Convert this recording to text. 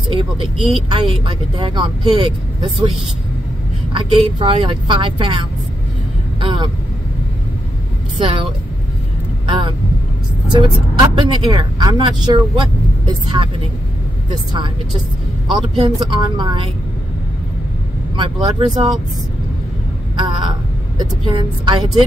Able to eat. I ate like a daggone pig this week. I gained probably like 5 pounds. So it's up in the air. I'm not sure what is happening this time. It just all depends on my blood results. It depends. I did